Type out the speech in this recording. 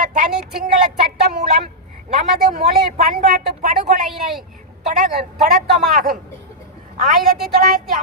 தனி சிங்கள சட்டம் மூலம் நமது மொழி பண்பாட்டு படுகொலையினை தொடக்கமாகும். 1950.